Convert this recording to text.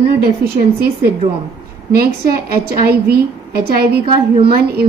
Deficiency syndrome. Next है HIV। HIV का human